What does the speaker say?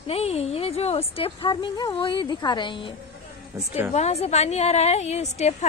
नहीं, ये जो स्टेप फार्मिंग है वो ही दिखा रहे हैं ये। अच्छा। वहाँ से पानी आ रहा है, ये स्टेप।